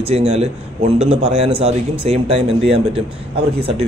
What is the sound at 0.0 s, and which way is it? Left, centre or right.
Speech, right.